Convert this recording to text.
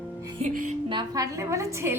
না ফাটলে বলে ছেলে।